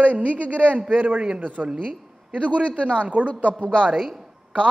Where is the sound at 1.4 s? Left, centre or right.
Right.